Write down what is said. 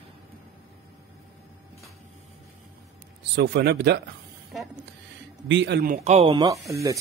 سوف نبدأ بالمقاومة التي.